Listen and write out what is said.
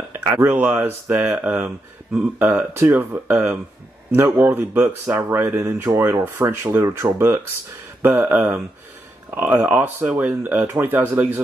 I realized that two of noteworthy books I read and enjoyed are French literature books. But also in 20,000 Leagues.